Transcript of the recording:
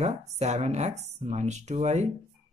7x minus 2y।